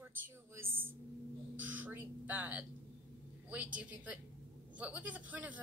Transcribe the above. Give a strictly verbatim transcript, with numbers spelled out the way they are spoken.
War Two was pretty bad. Wait, Doopy, but what would be the point of a